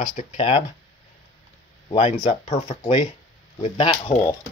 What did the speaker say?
Plastic tab lines up perfectly with that hole.